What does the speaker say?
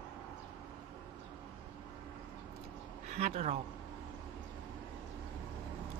Hard Rock.